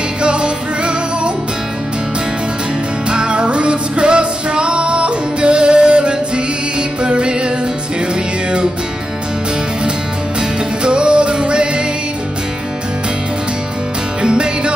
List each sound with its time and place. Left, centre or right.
0.2 s music: right
3.1 s music: right
10.8 s music: right
14.2 s music: right